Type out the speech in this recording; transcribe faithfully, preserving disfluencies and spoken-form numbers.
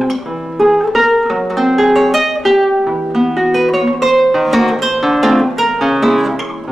(no speech)